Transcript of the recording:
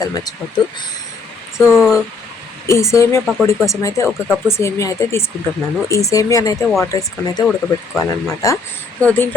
మర్చిపోద్దు. సో ఈ సేమియా పకోడీ కోసం అయితే ఒక కప్పు సేమియా అయితే తీసుకుంటున్నాను. ఈ సేమియాని అయితే వాటర్ వేసుకొని అయితే ఉడకబెట్టుకోవాలన్నమాట. సో దీంట్లో